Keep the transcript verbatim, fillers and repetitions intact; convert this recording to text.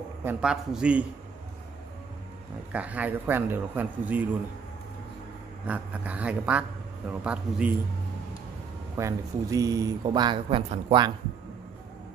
Khoen pad Fuji. Đấy, cả hai cái khoen đều là khoen Fuji luôn. À, à, cả hai cái pad đều là pad Fuji. Khoen thì Fuji có ba cái khoen phản quang.